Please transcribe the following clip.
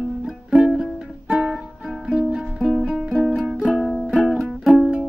(no speech)